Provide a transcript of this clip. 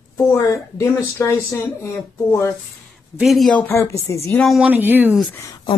For demonstration and for video purposes. You don't want to use a